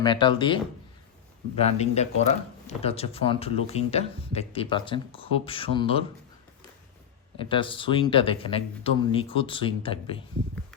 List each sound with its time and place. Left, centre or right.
0.0 s a man's voice: centre
7.3 s speech: centre